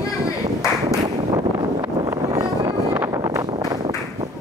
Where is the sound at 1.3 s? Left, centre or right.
Right.